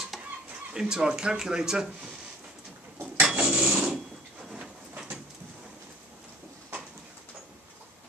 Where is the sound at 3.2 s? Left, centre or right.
Centre.